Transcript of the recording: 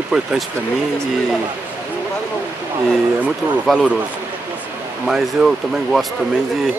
Importante para mim e é muito valoroso. Mas eu também gosto também de